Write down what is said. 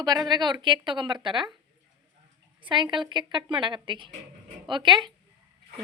ಬರೋದ್ರಾಗ ಅವ್ರು ಕೇಕ್ ತೊಗೊಂಬರ್ತಾರ. ಸಾಯಂಕಾಲ cake cut ಮಾಡಾಕತ್ತಿ. Okay.